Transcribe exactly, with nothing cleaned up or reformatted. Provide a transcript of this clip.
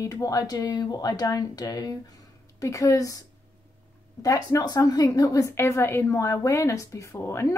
What I do, what I don't do, because that's not something that was ever in my awareness before. And